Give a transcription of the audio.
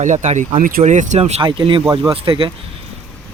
1 তারিখ আমি চলে এসেছিলাম সাইকেল নিয়ে বজবজ থেকে।